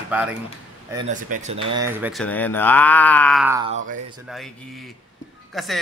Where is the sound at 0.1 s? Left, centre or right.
Centre.